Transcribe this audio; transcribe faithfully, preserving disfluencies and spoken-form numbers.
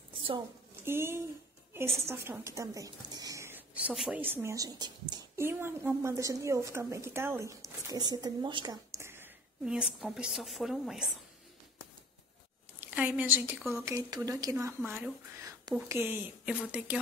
Só. E esse açafrão aqui também. Só foi isso, minha gente. E uma, uma bandeja de ovo também que tá ali. Esqueci até de mostrar. Minhas compras só foram essas. Aí, minha gente, coloquei tudo aqui no armário, porque eu vou ter que